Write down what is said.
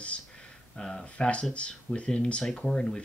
Facets within Sitecore, and we've